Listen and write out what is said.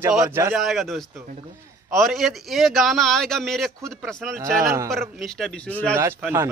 बहुत मजा आएगा दोस्तों। और ये गाना आएगा मेरे खुद पर्सनल चैनल पर, मिस्टर विष्णुराज फन।